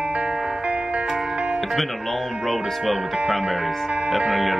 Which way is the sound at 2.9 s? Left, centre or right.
Centre.